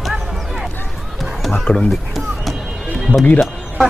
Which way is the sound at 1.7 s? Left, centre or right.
Left.